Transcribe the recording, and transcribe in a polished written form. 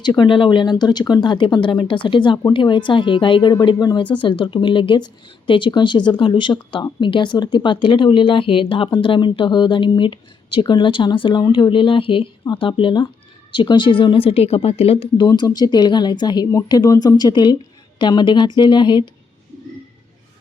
चिकनला लावल्यानंतर चिकन 10 ते 15 मिनिटांसाठी झाकून ठेवायचं आहे. घाई गडबडीत बनवायचं असेल तर तुम्ही लगेच ते चिकन शिजत घालू शकता. मी गॅसवरती पातेलं ठेवलेलं आहे. 10-15 मिनटं हळद आणि मीठ चिकनला छान असं लावून ठेवलेलं आहे. आता आपल्याला चिकन शिजवण्यासाठी एका पातेल्यात 2 चमचे तेल घालायचं आहे. मोठे 2 चमचे तेल त्यामध्ये घातलेले आहेत.